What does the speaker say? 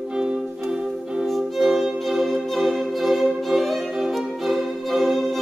(no speech)